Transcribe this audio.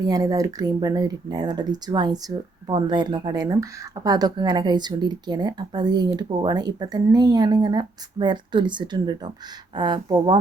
ഞാനിതാ ഒരു cream bun കിട്ടിയിട്ടുണ്ടായിരുന്നു കേട്ടോ. ദിച്ചു വാങ്ങിച്ചു പോകുന്നതായിരുന്നു കടയിൽ നിന്നും. അപ്പോൾ അതൊക്കെ ഇങ്ങനെ കഴിച്ചുകൊണ്ടിരിക്കുകയാണ്. അപ്പോൾ അത് കഴിഞ്ഞിട്ട് പോവുകയാണ്. ഇപ്പം തന്നെ ഞാനിങ്ങനെ വേർത്തൊലിച്ചിട്ടുണ്ട് കേട്ടോ. പോവാൻ.